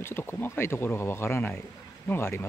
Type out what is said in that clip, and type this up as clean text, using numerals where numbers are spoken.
ちょっと細かいところがわからないのがあります。